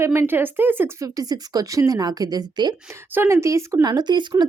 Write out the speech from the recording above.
Payment చేస్తే 656కి వచ్చింది నాకు ఇదైతే. సో నేను తీసుకున్నాను. తీసుకున్న.